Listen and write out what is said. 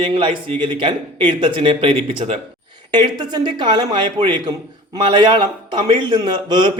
വിഷയങ്ങളായി സ്വീകരിക്കാൻ എഴുത്തച്ഛനെ പ്രേരിപ്പിച്ചത്. എഴുത്തച്ഛന്റെ കാലമായപ്പോഴേക്കും മലയാളം തമിഴിൽ നിന്ന്.